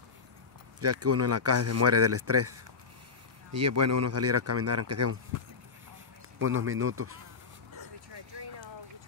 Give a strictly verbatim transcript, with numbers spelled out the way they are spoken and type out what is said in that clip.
Ya que uno en la casa se muere del estrés. Y es bueno uno salir a caminar aunque sea un, unos minutos.